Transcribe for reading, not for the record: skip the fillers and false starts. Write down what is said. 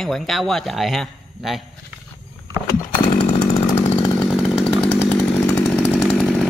Quảng cáo quá trời ha. Đây.